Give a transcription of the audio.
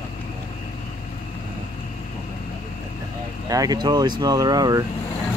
Yeah, I could totally smell the rubber.